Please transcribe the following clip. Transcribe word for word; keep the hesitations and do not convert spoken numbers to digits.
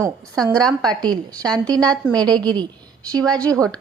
Sangram Patil, Shantinath मेढेगिरी, Shivaji Hotkar.